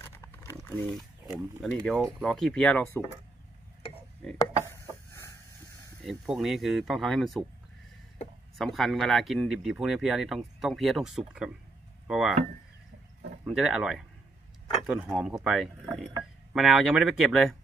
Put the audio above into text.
อันนี้ขมอันนี้เดี๋ยวรอขี้เพี้ยเราสุก ไอ้พวกนี้คือต้องทำให้มันสุก สำคัญเวลากินดิบๆพวกนี้เพี้ยนี่ต้องเพี้ยต้องสุกครับ เพราะว่า มันจะได้อร่อย ต้นหอมเข้าไป มะนาวยังไม่ได้ไปเก็บเลย